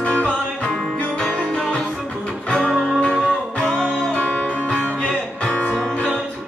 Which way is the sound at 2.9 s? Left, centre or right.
Left.